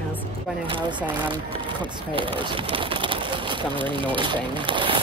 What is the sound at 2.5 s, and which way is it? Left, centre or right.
Speech, centre.